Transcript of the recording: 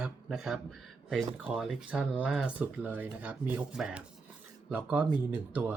นะครับ เป็นคอลเลกชันล่าสุดเลยนะครับ มี 6 แบบ แล้วก็มี 1 ตัว